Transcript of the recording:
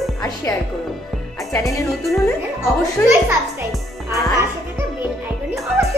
আর share করুন। আর চ্যানেলে নতুন হলে অবশ্যই সাবস্ক্রাইব আর পাশে থাকা বেল আইকনটি অবশ্যই।